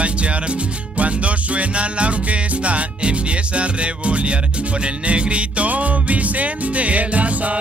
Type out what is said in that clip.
Cuando suena la orquesta empieza a revolear con el negrito Vicente.